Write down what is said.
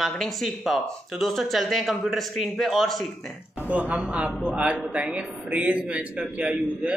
Marketing सीख पाओ। तो दोस्तों चलते हैं कंप्यूटर स्क्रीन पे और सीखते हैं। तो हम आपको आज बताएंगे फ्रेज मैच का क्या यूज़ है।